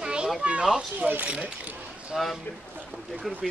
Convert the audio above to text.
I've been asked to open it. It could have been.